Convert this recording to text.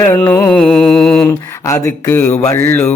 அதுக்கு.